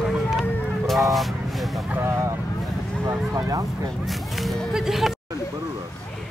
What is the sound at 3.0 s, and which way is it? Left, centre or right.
Speech, right.